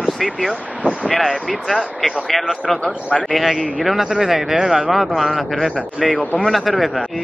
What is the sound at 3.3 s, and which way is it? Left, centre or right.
A man's voice, centre.